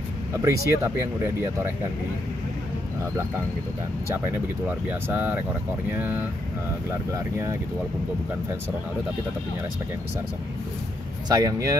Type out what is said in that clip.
Appreciate apa yang udah dia torehkan di belakang gitu kan. Capaiannya begitu luar biasa, rekor-rekornya, gelar-gelarnya gitu. Walaupun gue bukan fans Ronaldo, tapi tetap punya respect yang besar sama itu. Sayangnya